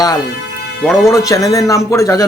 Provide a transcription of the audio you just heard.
বড় বড় চ্যানেলের নাম করে যা যা।